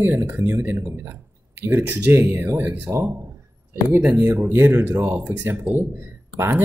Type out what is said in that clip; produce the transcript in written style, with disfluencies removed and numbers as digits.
이라는 그 내용이 되는 겁니다. 이거의 주제예요. 여기서. 여기에 대한 예를 들어, for example, 만약.